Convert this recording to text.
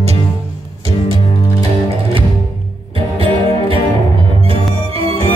(no speech)